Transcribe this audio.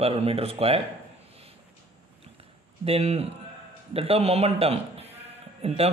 Per meter square. Then the term momentum in terms